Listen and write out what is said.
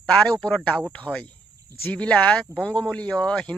তাৰে ওপৰত ডাউট হয়। যিবিলাক বংগমূলীয়।